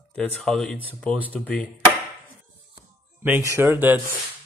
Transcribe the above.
That's how it's supposed to be. Make sure that